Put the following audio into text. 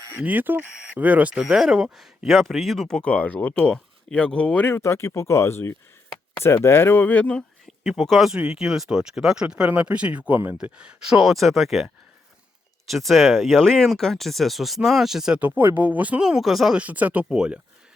Літо, виросте дерево, я приїду, покажу. Ото, як говорив, так і показую. Це дерево видно і показую, які листочки. Так що тепер напишіть в коменти, що оце таке. Чи це ялинка, чи це сосна, чи це тополь. Бо в основному казали, що це тополя.